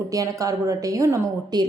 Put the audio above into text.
குட்டியான கார்ட்போர்டு அட்டையும் நம்ம ஒட்டிடலாம்.